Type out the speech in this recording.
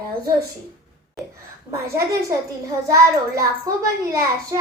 जोशी. माझ्या देशातील हजारो लाखो महिला अशा.